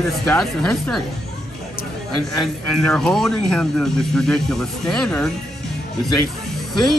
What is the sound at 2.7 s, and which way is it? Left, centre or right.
Speech, centre.